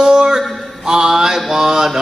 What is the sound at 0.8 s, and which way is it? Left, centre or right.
A man's voice, right.